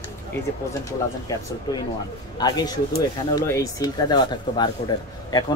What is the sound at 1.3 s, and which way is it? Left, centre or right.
Speech, centre.